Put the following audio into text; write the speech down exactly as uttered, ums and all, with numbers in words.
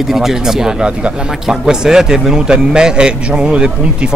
La macchina burocratica. La macchina Ma questa idea ti è venuta in me, è diciamo uno dei punti.